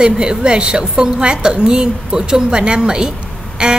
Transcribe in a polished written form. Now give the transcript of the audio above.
Tìm hiểu về sự phân hóa tự nhiên của Trung và Nam Mỹ. A.